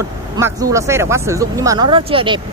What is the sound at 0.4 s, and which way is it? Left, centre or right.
Speech, centre.